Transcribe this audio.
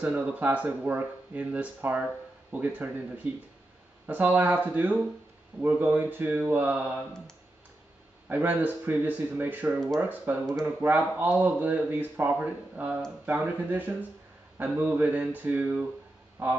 Of the plastic work in this part will get turned into heat. That's all I have to do. We're going to, I ran this previously to make sure it works, but we're going to grab all of these property boundary conditions and move it into